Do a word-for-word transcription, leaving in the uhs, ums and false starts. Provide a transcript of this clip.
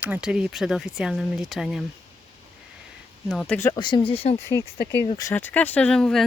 Czyli przed oficjalnym liczeniem. No, także osiemdziesiąt fig z takiego krzaczka, szczerze mówiąc.